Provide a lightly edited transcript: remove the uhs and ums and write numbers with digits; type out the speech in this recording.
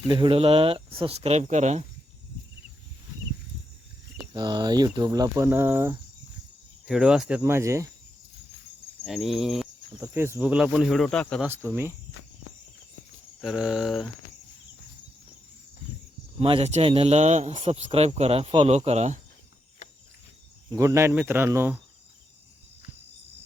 आपल्या व्हिडिओला सबस्क्राईब करा. यूट्यूबला पण व्हिडिओ असतात माझे आणि आता फेसबुकला पण व्हिडिओ टाकत असतो मी. तर माझ्या चॅनलला सबस्क्राईब करा, फॉलो करा. गुड नाईट मित्रांनो.